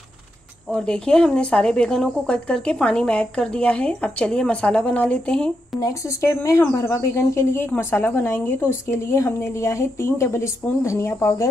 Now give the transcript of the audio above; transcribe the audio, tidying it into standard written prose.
और देखिए हमने सारे बैगनों को कट करके पानी में ऐड कर दिया है। अब चलिए मसाला बना लेते हैं। नेक्स्ट स्टेप में हम भरवा बैगन के लिए एक मसाला बनाएंगे। तो उसके लिए हमने लिया है 3 टेबल स्पून धनिया पाउडर।